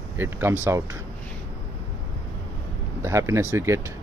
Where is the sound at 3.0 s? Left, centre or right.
Centre.